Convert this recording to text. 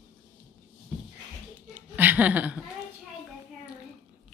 Let me try a different one.